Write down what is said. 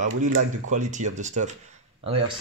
I really like the quality of the stuff, and they have